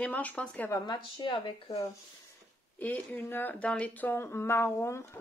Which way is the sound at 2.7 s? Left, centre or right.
Left.